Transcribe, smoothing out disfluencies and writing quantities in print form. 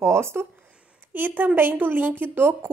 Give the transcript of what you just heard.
posto, e também do link do